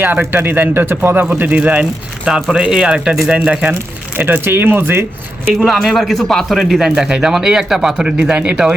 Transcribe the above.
আরেকটা ডিজাইন, এটা হচ্ছে প্রজাপতি ডিজাইন। তারপরে এই আরেকটা ডিজাইন দেখেন, এটা হচ্ছে ইমোজি। এগুলো আমি এবার কিছু পাথরের ডিজাইন দেখাই, যেমন এই একটা পাথরের ডিজাইন, এটাও।